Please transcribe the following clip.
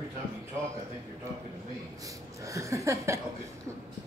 Every time you talk, I think you're talking to me. Talking.